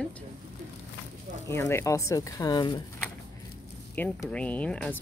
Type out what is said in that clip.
And they also come in green as